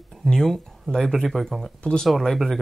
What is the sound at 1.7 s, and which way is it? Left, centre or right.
Speech, centre.